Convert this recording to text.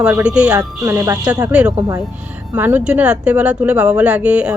সবার বাড়িতেই মানে বাচ্চা থাকলে এরকম হয়। মানুষজনের রাত্রেবেলা তুলে বাবা বলে আগে।